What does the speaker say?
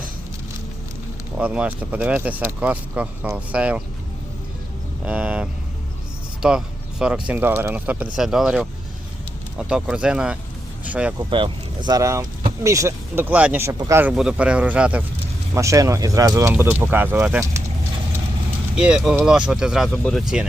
От можете подивитися, Costco, Wholesale. 147 доларів, на 150 доларів. Ото корзина, що я купив. Зараз вам більше докладніше покажу, буду перегружати в машину і зразу вам буду показувати. І оголошувати зразу буду ціни.